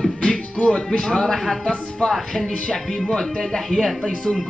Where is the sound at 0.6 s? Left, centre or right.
Left.